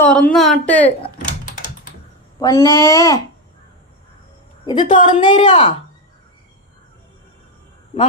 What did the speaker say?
തുറന്നാട്ട് പൊന്നേ, ഇത് തുറന്നേരാ.